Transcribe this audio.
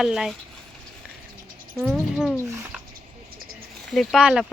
चाललाय. लय पाला.